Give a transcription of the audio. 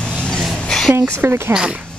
Thanks for the cap.